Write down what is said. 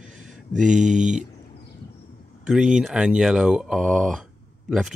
The green and yellow are left